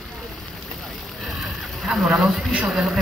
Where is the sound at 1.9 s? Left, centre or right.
Centre.